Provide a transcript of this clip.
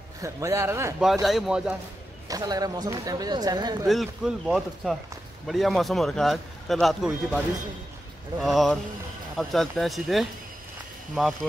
मजा आ रहा है ना? मजा ही मजा। कैसा लग रहा है मौसम, टेम्परेचर अच्छा है ना? बिल्कुल बहुत अच्छा, बढ़िया मौसम हो रखा है। कल रात को हुई थी बारिश और अब चलते हैं सीधे महाकुंभ।